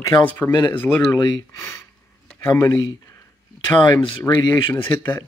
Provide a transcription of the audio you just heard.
Counts per minute is literally how many times radiation has hit that.